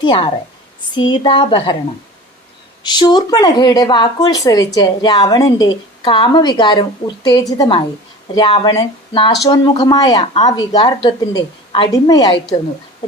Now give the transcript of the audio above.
6. സീതാപഹരണം. ശൂർപ്പണഖയുടെ വാക്കുകൾ ശ്രവിച്ച് രാവണന്റെ കാമവികാരം ഉത്തേജിതമായി. രാവണൻ നാശോന്മുഖമായ ആ വികാരത്വത്തിന്റെ അടിമയായിത്തീർന്നു.